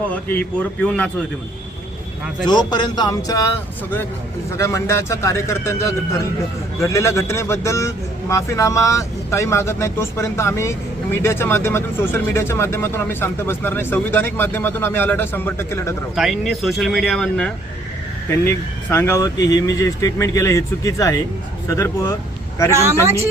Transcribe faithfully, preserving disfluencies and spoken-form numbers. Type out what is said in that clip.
की ही पोरं पिऊन नाचत होते म्हणून. जोपर्यंत आमच्या सगळ्या सगळ्या मंडळाच्या कार्यकर्त्यांच्या घ- घडलेल्या घटनेबद्दल माफीनामा ताई मागत नाही, तोचपर्यंत आम्ही मीडियाच्या माध्यमातून, सोशल मीडियाच्या माध्यमातून आम्ही शांत बसणार नाही. संविधानिक माध्यमातून आम्ही हा लढा शंभर टक्के लढत राहू. ताईंनी सोशल मीडियामधनं त्यांनी सांगावं की हे मी जे स्टेटमेंट केलं हे चुकीचं आहे. सदर पो- कार्यक्रम त्यांनी. रामाची.